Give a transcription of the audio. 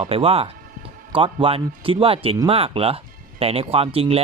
ไปว่า ก็อดวันคิดว่าเจ๋งมากเหรอ แต่ในความจริงแล้ว